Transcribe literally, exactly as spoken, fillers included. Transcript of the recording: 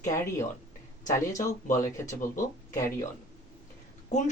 Carry on. চালিয়ে যাও বলার ক্ষেত্রে বলবো ক্যারি অন। কোন।